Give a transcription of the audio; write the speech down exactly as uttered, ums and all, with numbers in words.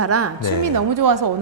사람 네. 춤이 너무 좋아서 오는.